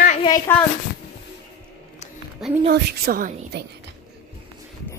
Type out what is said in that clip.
Alright, here I come. Let me know if you saw anything.